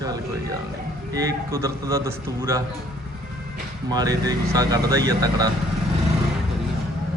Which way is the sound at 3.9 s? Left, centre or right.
Centre.